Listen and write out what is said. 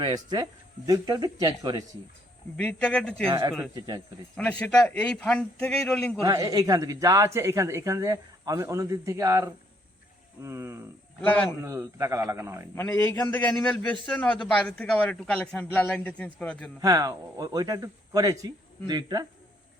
এসছে, দুইটা একটু চেঞ্জ করেছি। ব্রিডটাকে একটু চেঞ্জ করে। হ্যাঁ, একটু চেঞ্জ করেছি। মানে সেটা এই ফান্ড থেকেই রোলিং করে? হ্যাঁ, এইখান থেকে যা আছে এখান থেকে আমি অন্যদিক থেকে আর লাগাননি। কোনো টাকা লাগানো হয়নি। মানে এইখান থেকে অ্যানিমেল বেচছেন, হয়তো বাইরে থেকে আবার একটু কালেকশন ব্লাড লাইনটা চেঞ্জ করার জন্য। হ্যাঁ, ওইটা একটু করেছি দুই একটা।